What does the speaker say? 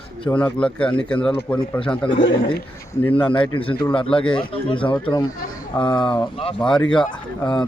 7 o'clock అన్ని కేంద్రాల్లో polling ప్రశాంతంగా జరిగింది. నిన్న నైట్ ఇన్సిడెంట్ కూడా అట్లాగే ఈ సంవత్సరం భారీగా.